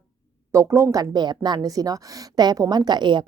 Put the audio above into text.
ตกลงกันแบบนั้นจั่งซี้เนาะ แต่พวกมันก็แอบ